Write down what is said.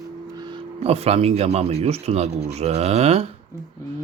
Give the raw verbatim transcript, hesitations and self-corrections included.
No, flaminga mamy już tu na górze.